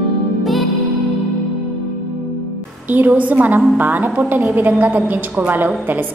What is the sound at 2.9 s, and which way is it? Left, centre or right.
A woman's voice, right.